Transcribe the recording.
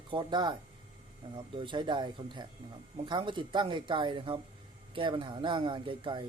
โค้ดได้ นะครับ โดยใช้ได contact นะครับ บางครั้งไปติดตั้งไกลๆนะครับ แก้ปัญหาหน้างานไกลๆ